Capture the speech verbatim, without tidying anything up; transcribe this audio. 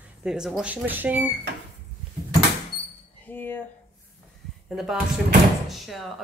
There is a washing machine here, and the bathroom has a shower.